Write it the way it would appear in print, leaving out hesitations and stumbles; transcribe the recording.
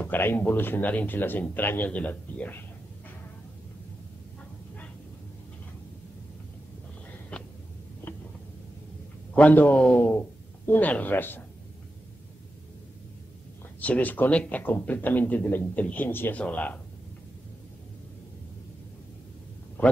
Tocará involucionar entre las entrañas de la tierra. Cuando una raza se desconecta completamente de la inteligencia solar,